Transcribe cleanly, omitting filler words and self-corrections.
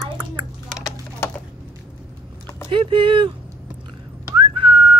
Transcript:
Poo poo.